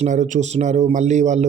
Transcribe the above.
చూస్తున్నారు. మళ్ళీ వాళ్ళు.